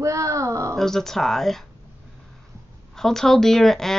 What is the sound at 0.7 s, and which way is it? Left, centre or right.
Speech, centre.